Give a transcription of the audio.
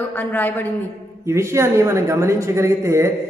అని రాయబడింది. ఈ విషయాన్ని మనం గమనించగలిగితే.